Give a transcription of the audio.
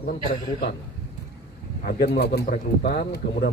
Perekrutan. Agen melakukan perekrutan, kemudian.